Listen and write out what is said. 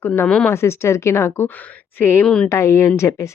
మా సిస్టర్కి నాకు సేమ్ ఉంటాయి అని చెప్పేసి.